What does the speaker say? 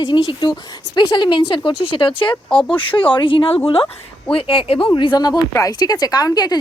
জিনিস একটু specially mention করছি, সেটা হচ্ছে অবশ্যই অরিজিনালগুলো এবং রিজনেবল প্রাইস, ঠিক আছে? কারণ কি একটা